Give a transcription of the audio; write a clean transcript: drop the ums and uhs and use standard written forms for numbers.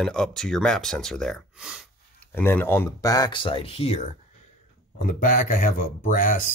Up to your map sensor there. And then on the back side here, on the back I have a brass.